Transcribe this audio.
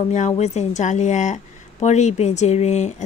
များဝတ်ဆင်ကြလျက် ဗောဓိပင်ခြေတွင်။